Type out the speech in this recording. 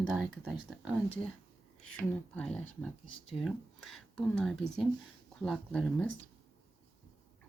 Arkadaşlar, önce şunu paylaşmak istiyorum. Bunlar bizim kulaklarımız.